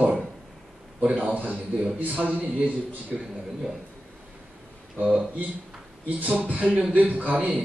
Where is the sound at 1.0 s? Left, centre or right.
Right.